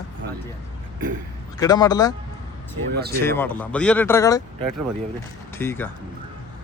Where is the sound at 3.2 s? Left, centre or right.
Centre.